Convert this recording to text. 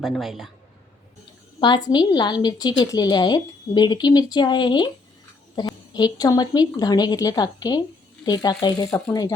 बनवायला. 5 मी लाल मिरची घेतलेली आहेत, बेडकी मिरची आहे ही. तर 1 चमच मी धणे घेतले अख्खे, ते टाकायचे आपण.